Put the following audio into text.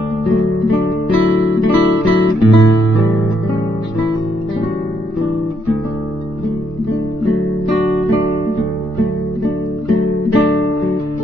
(no speech)